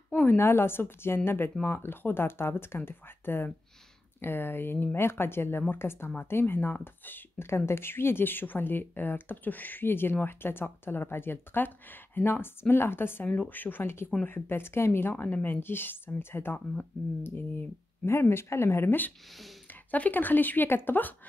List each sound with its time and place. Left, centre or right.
0.4 s speech: left
7.4 s speech: left
13.3 s speech: left
19.7 s speech: left